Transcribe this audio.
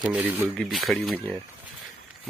मेरी मुर्गी भी खड़ी हुई है।